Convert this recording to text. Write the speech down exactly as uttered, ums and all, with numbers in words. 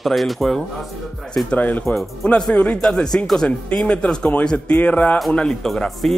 Trae el juego. No, sí lo trae. Sí trae el juego. Unas figuritas de cinco centímetros, como dice Tierra, una litografía.